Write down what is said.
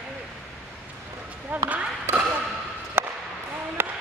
You have 9? 7. 9.